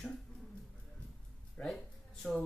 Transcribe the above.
Right? So